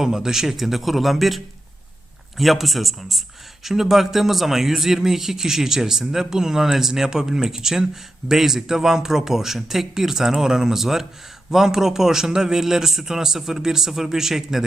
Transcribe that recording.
Olmadığı şeklinde kurulan bir yapı söz konusu. Şimdi baktığımız zaman 122 kişi içerisinde bunun analizini yapabilmek için Basic'te one proportion, tek bir tane oranımız var. One proportion'da verileri sütuna 0 1 0 1 şeklinde de.